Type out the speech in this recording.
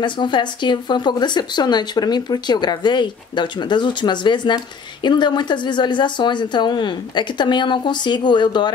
Mas confesso que foi um pouco decepcionante pra mim, porque eu gravei das últimas vezes, né? E não deu muitas visualizações, então é que também eu não consigo, Eudora.